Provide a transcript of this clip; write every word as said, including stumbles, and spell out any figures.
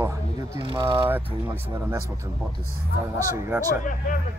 Međutim, eto, imali smo jedan nesmotren potez strane našeg igrača.